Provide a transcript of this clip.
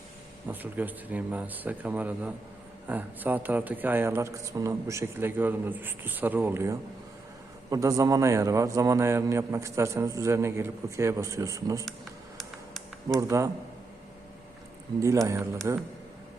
Nasıl göstereyim ben size kamerada? Sağ taraftaki ayarlar kısmını bu şekilde gördüğünüz, üstü sarı oluyor. Burada zaman ayarı var. Zaman ayarını yapmak isterseniz üzerine gelip OK'ye basıyorsunuz. Burada dil ayarları.